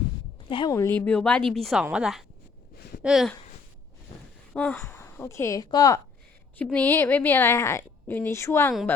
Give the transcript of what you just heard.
แล้วให้ผมรีวิวบ้าน EP 2ว่าล่ะ เออ อ๋อโอเค ก็คลิปนี้ไม่มีอะไรค่ะ อยู่ในช่วงแบบ